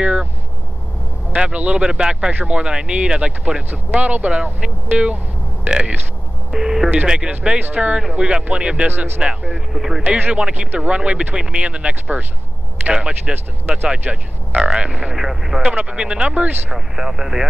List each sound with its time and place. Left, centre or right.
0.0 s vehicle: right
1.3 s speech: right
8.8 s speech: right
9.2 s speech: centre
9.7 s speech: centre
10.0 s speech: right
10.3 s speech: centre
13.3 s speech: right
15.1 s speech: centre
15.6 s speech: centre
16.7 s speech: centre